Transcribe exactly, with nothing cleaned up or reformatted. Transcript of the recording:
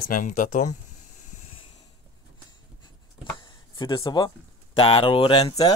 Ezt megmutatom. Fürdőszoba, tárolórendszer.